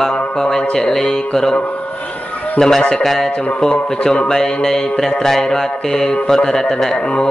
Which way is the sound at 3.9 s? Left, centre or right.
Left.